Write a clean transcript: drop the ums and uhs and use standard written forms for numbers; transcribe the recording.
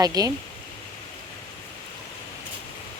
ಹಾಗೆ.